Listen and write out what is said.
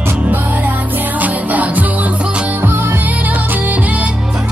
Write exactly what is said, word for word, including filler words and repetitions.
But I can't without you. And forever in a minute.